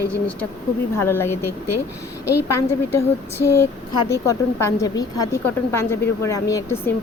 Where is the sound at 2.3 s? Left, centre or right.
Left.